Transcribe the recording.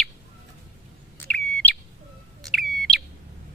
(no speech)